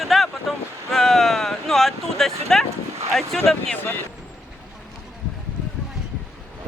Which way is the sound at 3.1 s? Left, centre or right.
Centre.